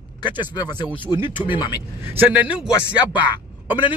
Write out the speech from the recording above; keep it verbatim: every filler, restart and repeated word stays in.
Ka kyerɛ spiritual father sɛ ɔni tumi ma me. Sɛ n'ani nguaseɛ ba a, ɔmo n'ani.